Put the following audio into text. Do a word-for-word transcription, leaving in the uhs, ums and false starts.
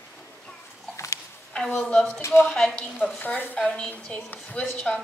I would love to go hiking, but first I would need to taste Swiss chocolate.